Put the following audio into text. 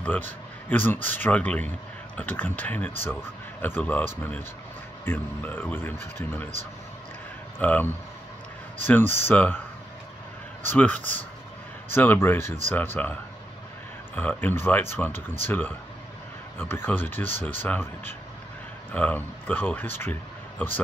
But isn't struggling to contain itself at the last minute within 15 minutes. Since Swift's celebrated satire invites one to consider, because it is so savage, the whole history of